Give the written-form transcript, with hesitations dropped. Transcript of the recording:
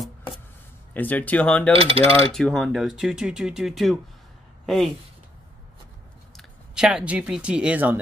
Is there two Hondos? There are two Hondos. 2, 2, 2, 2, 2. Hey, ChatGPT is on